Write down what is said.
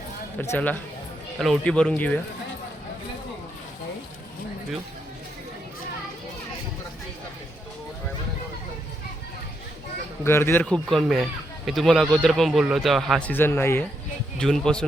तर चला, त्याला ओटी भरून घेऊया. व्ह्यू. गर्दी तर खूप कमी आहे. मी तुम्हाला अगोदर पण बोललो होतो, हा सीझन नाही आहे, जूनपासून.